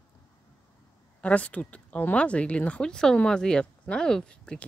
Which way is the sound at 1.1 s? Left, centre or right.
Centre.